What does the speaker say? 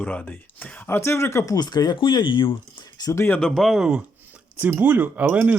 Радий. А це вже капустка, яку я їв. Сюди я додав цибулю, але не